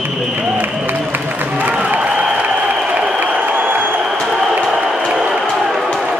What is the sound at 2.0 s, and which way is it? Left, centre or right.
Applause, right.